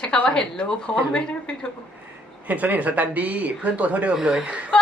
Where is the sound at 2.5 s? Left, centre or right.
Right.